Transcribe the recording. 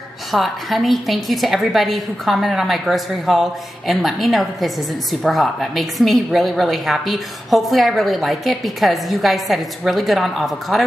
Hot honey. Thank you to everybody who commented on my grocery haul and let me know that this isn't super hot. That makes me really, really happy. Hopefully I really like it because you guys said it's really good on avocado.